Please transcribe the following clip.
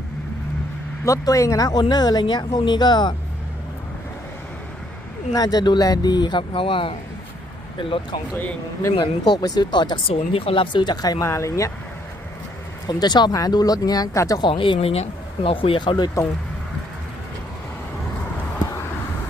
รถตัวเองอะนะ owner อะไรเงี้ย พวกนี้ก็ น่าจะดูแลดีครับ เพราะว่า เป็นรถของตัวเองไม่เหมือนพวกไปซื้อต่อจากศูนย์ที่เขารับซื้อจากใครมาอะไรเงี้ย ผมจะชอบหาดูรถเงี้ยกับเจ้าของเองอะไรเงี้ย เราคุยกับเขาโดยตรง